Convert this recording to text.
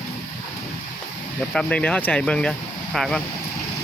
เดี๋ยวแป๊บหนึ่ง เดี๋ยวเฮาจะให้เบิ่ง เดี๋ยวหาก่อน